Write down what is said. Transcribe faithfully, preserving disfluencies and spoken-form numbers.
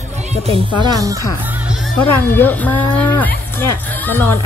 จะเป็นฝรั่งค่ะ ฝรั่งเยอะมาก เนี่ยมานอน